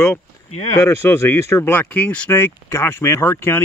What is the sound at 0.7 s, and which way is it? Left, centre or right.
Speech, left.